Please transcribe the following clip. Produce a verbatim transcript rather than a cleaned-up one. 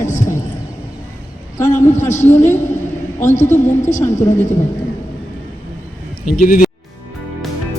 Satisfied, কারণ আমি ফাঁসি হলে অন্তত মনকে সান্ত্বনা দিতে পারতাম। Thank you দিদি।